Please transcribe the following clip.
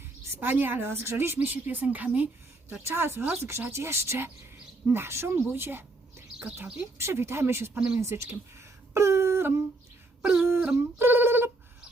Wspaniale, rozgrzaliśmy się piosenkami. To czas rozgrzać jeszcze naszą buzię. Gotowi? Przywitajmy się z panem języczkiem. Blum, blum, blum.